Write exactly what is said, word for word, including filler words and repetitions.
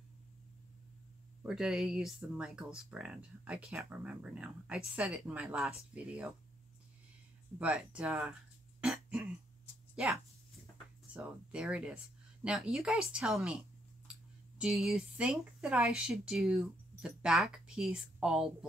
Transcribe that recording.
Or did I use the Michaels brand? I can't remember now. I said it in my last video. But, uh, yeah. So there it is. Now, you guys tell me, do you think that I should do the back piece all